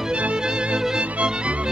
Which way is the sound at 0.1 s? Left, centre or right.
Right.